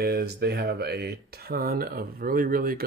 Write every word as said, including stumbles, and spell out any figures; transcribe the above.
Is they have a ton of really, really good